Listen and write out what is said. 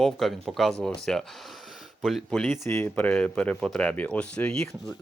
Вовка, він показувався поліції при потребі. Ось їх.